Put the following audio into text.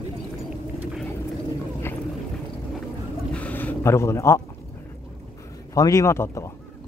なるほどね。あ、ファミリーマートあったわ。